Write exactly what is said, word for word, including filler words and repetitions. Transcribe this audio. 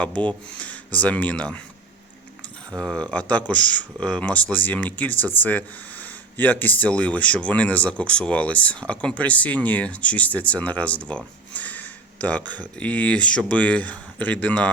Або заміна. Е, А також е, маслоз'ємні кільця — це якість оливи, щоб вони не закоксувались. А компресійні чистяться на раз-два. Так, і щоб рідина.